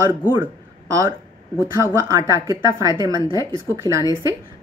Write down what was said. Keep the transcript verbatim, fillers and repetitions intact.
और गुड़ और गुथा हुआ आटा कितना फ़ायदेमंद है इसको खिलाने से।